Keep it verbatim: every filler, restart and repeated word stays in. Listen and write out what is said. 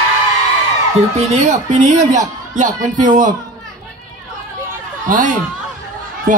ปีปีนี้แบบปีนี้แบบอยากอยากเป็น feel แบบ ไม่